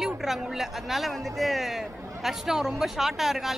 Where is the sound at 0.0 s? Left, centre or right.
Centre.